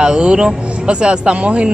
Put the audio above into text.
Duro, o sea, estamos.